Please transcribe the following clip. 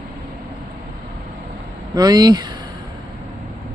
No i.